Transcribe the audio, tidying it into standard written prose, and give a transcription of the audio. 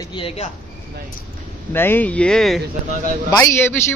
है क्या? नहीं ये भाई, ये भी।